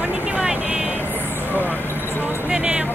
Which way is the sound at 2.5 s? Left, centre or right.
Right.